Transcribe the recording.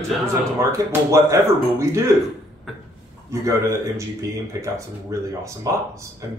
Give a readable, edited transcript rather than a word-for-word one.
To present to market? Well, whatever will we do? You go to MGP and pick out some really awesome bottles. And